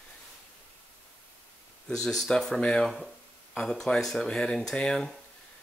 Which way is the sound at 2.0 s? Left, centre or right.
Centre.